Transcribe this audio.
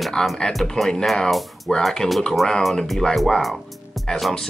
I'm at the point now where I can look around and be like, wow, as I'm